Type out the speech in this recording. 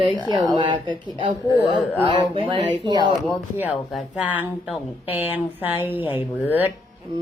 เคี้ยวหมากก็เอาพลูเอาหมากไปให้ เคี้ยว พร้อม บ่เคี้ยวก็ซ่าง ต้องแต่งใส่ให้เบิด